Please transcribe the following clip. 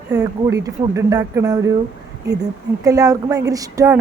കൂടിയിട്ട് ഫുഡ് ഉണ്ടാക്കണ ഒരു ഇത് ഞങ്ങൾക്ക് എല്ലാവർക്കും ഭയങ്കര ഇഷ്ടമാണ്.